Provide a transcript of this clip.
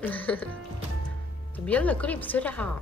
طب يلا كلي بسرعة.